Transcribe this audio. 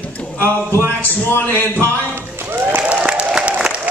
Of Black Swan and Pie.